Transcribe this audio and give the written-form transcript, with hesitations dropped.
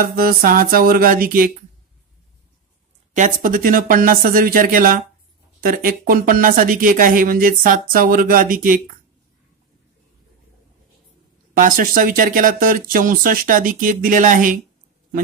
तर 6चा वर्ग अधिक 1. त्याच पद्धतीनं 50चा जर विचार केला तर 49 अधिक 1 आहे, म्हणजे 7चा वर्ग अधिक 1. 65चा विचार केला तर 64 अधिक 1 दिलेला आहे.